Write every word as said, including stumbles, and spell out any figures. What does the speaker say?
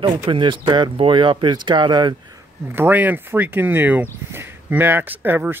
Open this bad boy up. It's got a brand freaking new Max Ever.